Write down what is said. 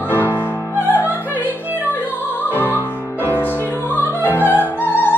うまく生きろよ。後ろを向く。